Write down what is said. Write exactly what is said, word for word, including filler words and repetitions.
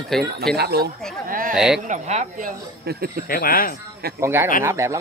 Khi khi Tháp luôn. Thiệt. Cũng Đồng Tháp chứ. Thiệt mà. Con gái Đồng Tháp đẹp lắm.